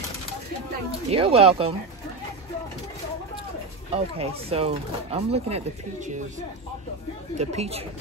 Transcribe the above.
You're welcome. Okay, so I'm looking at the peaches. The peach.